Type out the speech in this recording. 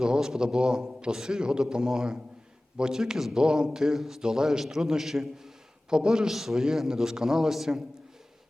До Господа Бога, проси Його допомоги, бо тільки з Богом ти здолаєш труднощі, побореш свої недосконалості.